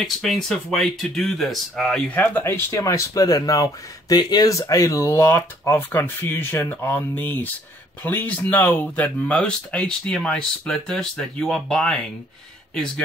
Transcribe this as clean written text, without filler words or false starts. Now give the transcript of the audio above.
Expensive way to do this. You have the HDMI splitter. Now, there is a lot of confusion on these. Please know that most HDMI splitters that you are buying is